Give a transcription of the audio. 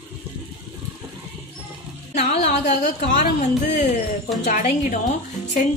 நாள் ஆக ஆக காரம் வந்து கொஞ்சம் அடங்கிடும். செஞ்சு.